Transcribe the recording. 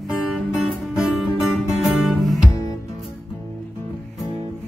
(no speech)